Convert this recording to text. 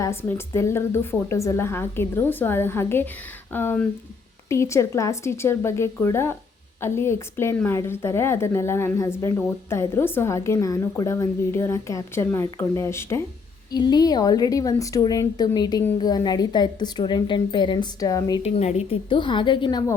Classmates ಎಲ್ಲರದ್ದು photos ಎಲ್ಲ ಹಾಕಿದರು. ಸೊ ಹಾಗೆ ಕ್ಲಾಸ್ ಟೀಚರ್ ಬಗ್ಗೆ ಕೂಡ ಅಲ್ಲಿ ಎಕ್ಸ್ಪ್ಲೇನ್ ಮಾಡಿರ್ತಾರೆ. ಅದನ್ನೆಲ್ಲ ನನ್ನ ಹಸ್ಬೆಂಡ್ ಓದ್ತಾಯಿದ್ರು. ಸೊ ಹಾಗೆ ನಾನು ಕೂಡ ಒಂದು ವೀಡಿಯೋನ ಕ್ಯಾಪ್ಚರ್ ಮಾಡಿಕೊಂಡೆ ಅಷ್ಟೇ. ಇಲ್ಲಿ ಆಲ್ರೆಡಿ ಒಂದು ಸ್ಟೂಡೆಂಟ್ ಮೀಟಿಂಗ್ ನಡೀತಾ ಇತ್ತು, student and parents meeting ನಡೀತಿತ್ತು. ಹಾಗಾಗಿ ನಾವು.